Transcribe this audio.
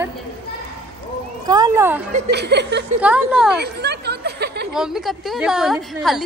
काला काला मम्मी कत्ते हल्ली.